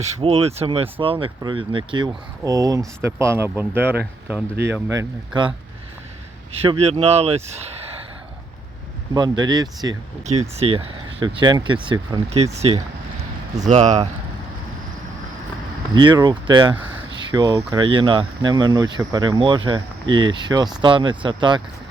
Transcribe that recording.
Вулицями славних провідників ОУН Степана Бандери та Андрія Мельника, що об'єднались бандерівці, ківці, шевченківці, франківці за віру в те, що Україна неминуче переможе і що станеться так,